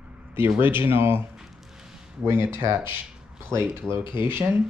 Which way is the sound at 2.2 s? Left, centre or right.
Right.